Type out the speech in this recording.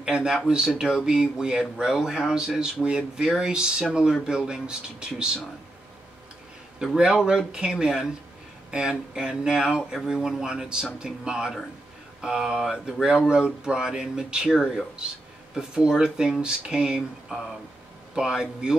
And that was adobe. We had row houses. We had very similar buildings to Tucson. The railroad came in, and now everyone wanted something modern. The railroad brought in materials. Before, things came by mule.